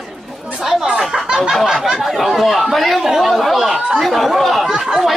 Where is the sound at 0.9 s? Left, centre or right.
Centre.